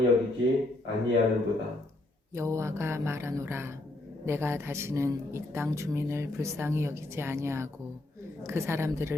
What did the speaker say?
여기지 아니하는도다. 여호와가 말하노라. 내가 다시는 이 땅 주민을 불쌍히 여기지 아니하고 그 사람들을.